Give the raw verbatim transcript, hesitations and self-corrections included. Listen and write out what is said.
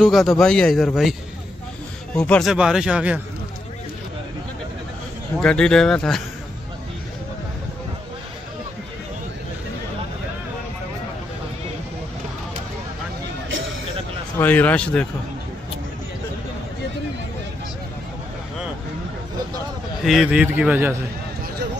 का तो भाई है इधर भाई, ऊपर से बारिश आ गया, गड्डी डेवा था। भाई रश देखो ईद ईद की वजह से।